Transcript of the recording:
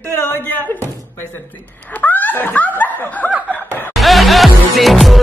നോക്കിയാ പൈസ എടുത്ത്.